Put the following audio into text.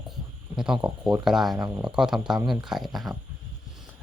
ไม่ต้องกรอกโค้ดก็ได้นะผมแล้วก็ทำตามเงื่อนไขนะครับ